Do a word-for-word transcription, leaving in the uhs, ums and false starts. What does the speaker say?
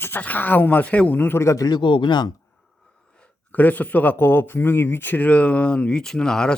하고 막 새 우는 소리가 들리고 그냥 그랬었어 갖고 분명히 위치는 위치는 알았.